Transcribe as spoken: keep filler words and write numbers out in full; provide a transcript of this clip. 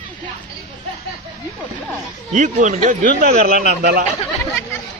ही कोण ग? घेऊन जा घरला नांदाला.